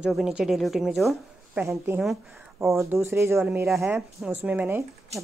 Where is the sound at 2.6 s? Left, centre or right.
Right.